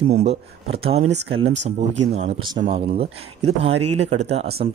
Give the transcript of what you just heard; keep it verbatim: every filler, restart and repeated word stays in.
മുമ്പ് ഭർത്താവിന് സ്ഖലനം സംഭവിക്കുന്നതാണ് പ്രശ്നമാകുന്നത്. ഇത് ഭാര്യയിലെ കടുത്ത അസം.